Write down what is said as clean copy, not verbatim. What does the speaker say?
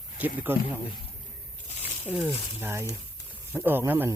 เก็บไปก่อนพี่น้องเอ้ย หลายอยู่ มันออกนำอัน